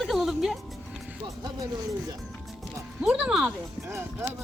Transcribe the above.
Alalım gel. Bak hemen önünde. Burada mı abi? He, hemen.